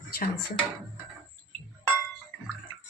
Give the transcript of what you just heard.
छानसं.